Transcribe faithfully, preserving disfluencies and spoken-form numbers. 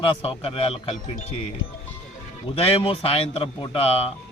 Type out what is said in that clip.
సౌకర్యాలు కల్పించి ఉదయము సాయంత్రం పూట.